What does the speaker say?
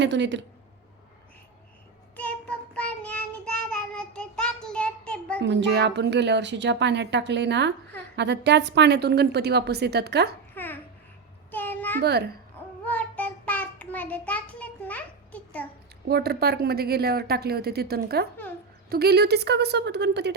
पाण्यातून येतील? ते पप्पाने आणि दादानं ते टाकले होते बघ. म्हणजे आपण गेल्या वर्षी ज्या पाण्यात टाकले ना, आता त्याच पाण्यातून गणपती वापस येतात का? हा, ते ना. बर. वॉटर पार्क मध्ये टाकलेत ना तिथं. वॉटर पार्कमध्ये गेल्यावर टाकले होते तिथून का? हं. तू गेली होतीस का ग सोबत गणपती?